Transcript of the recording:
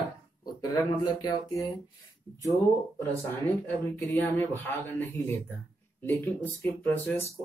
उत्प्रेरक मतलब क्या होती है? जो रासायनिक अभिक्रिया में भाग नहीं लेता लेकिन उसके प्रोसेस को।